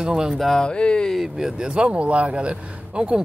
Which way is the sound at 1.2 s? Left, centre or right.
Centre.